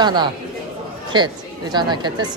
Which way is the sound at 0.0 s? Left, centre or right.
Centre.